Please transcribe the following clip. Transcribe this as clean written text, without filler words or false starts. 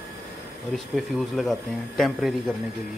और इस पर फ्यूज़ लगाते हैं टेम्परेरी करने के लिए।